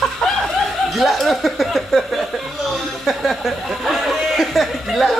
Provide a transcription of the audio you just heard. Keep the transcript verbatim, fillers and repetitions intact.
Gila lu. Gila.